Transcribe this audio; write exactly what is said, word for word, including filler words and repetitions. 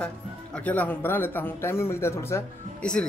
अकेला हूँ, बना लेता हूँ, टाइम नहीं मिलता है थोड़ा सा, इसीलिए।